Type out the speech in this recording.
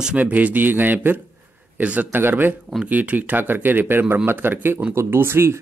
उसमें भेज दिए गए। फिर इज्जतनगर में उनकी ठीक ठाक करके रिपेयर मरम्मत करके उनको दूसरी